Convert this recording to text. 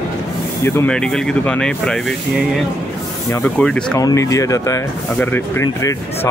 ये तो मेडिकल की दुकान है, प्राइवेट ही है ये, यहाँ पे कोई डिस्काउंट नहीं दिया जाता है। अगर प्रिंट रेट।